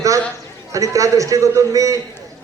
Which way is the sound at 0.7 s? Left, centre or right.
Right.